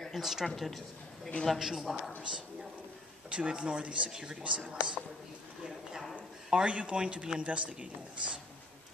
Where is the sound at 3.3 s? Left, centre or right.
Right.